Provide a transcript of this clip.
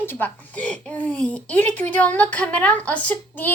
Ki bak, ilk videomda kameram açık değil.